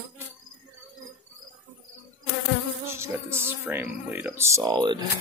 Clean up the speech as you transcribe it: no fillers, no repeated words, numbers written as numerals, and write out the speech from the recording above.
She's got this frame laid up solid.